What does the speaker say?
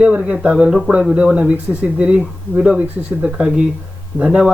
ಇಲ್ಲಿಯವರೆಗೆ ತಾವೆಲ್ಲರೂ ಕೂಡ ವಿಡಿಯೋವನ್ನು ವೀಕ್ಷಿಸಿದ್ದೀರಿ. ವಿಡಿಯೋ ವೀಕ್ಷಿಸಿದ್ದಕ್ಕಾಗಿ ಧನ್ಯವಾದ.